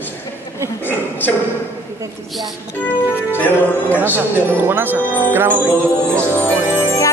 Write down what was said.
Se llama Canción de Amor. Graba. No de protesta.